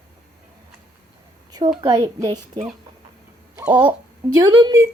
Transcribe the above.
Çok garipleşti. O canım.